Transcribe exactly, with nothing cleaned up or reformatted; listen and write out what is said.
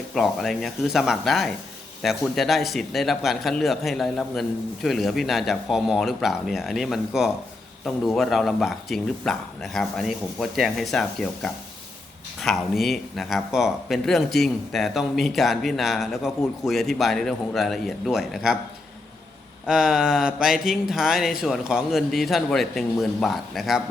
กรอกอะไรเงี้ยคือสมัครได้ แต่คุณจะได้สิทธิ์ได้รับการคัดเลือกให้ได้รับเงินช่วยเหลือพิจารณาจากพมหรือเปล่าเนี่ยอันนี้มันก็ต้องดูว่าเราลำบากจริงหรือเปล่านะครับ อันนี้ผมก็แจ้งให้ทราบเกี่ยวกับ ข่าวนี้นะครับ ก็เป็นเรื่องจริงแต่ต้องมีการพิจารณาแล้วก็พูดคุยอธิบายในเรื่องของรายละเอียดด้วยนะครับ ไปทิ้งท้ายในส่วนของเงินดิจิทัลวอลเล็ต หนึ่งหมื่น บาทนะครับ